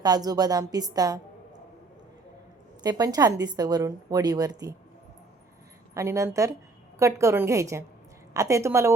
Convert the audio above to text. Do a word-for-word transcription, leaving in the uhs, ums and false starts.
काजू, बदाम, पिस्ता, ते पण छान दिसतं वरून वडीवरती. आणि नंतर कट करून घ्यायच्या. आता हे तुम्हाला.